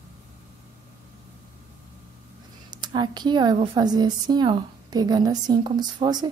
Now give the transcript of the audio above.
Aqui, ó, eu vou fazer assim, ó, pegando assim, como se fosse.